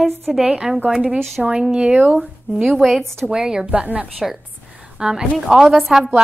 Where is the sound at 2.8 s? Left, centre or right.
Centre.